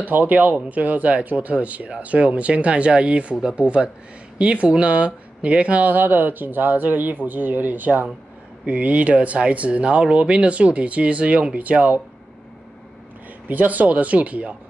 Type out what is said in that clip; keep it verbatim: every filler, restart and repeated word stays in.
头雕我们最后再来做特写啦，所以我们先看一下衣服的部分。衣服呢，你可以看到他的警察的这个衣服其实有点像雨衣的材质，然后罗宾的素体其实是用比较比较瘦的素体哦。